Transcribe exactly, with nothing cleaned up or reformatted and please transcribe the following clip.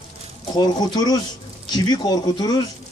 Korkuturuz. Kimi korkuturuz?